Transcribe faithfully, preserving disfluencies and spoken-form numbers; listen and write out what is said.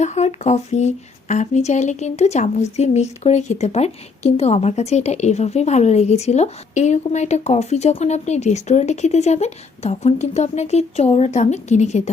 Hot coffee. আপনি চাইলে কিন্তু চামচ দিয়ে মিক্সড করে খেতে পারেন, কিন্তু আমার কাছে এটা এভাবেই ভালো লেগেছিল। এরকম একটা কফি যখন আপনি রেস্টুরেন্টে খেতে যাবেন, তখন কিন্তু আপনাকে চওড়া দামে কিনে খেতে।